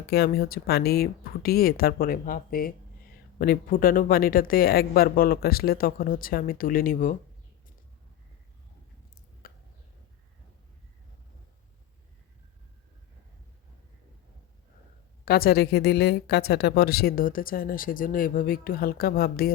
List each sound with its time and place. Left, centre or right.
0.1 s speech: left
9.4 s a sound: left
15.2 s speech: left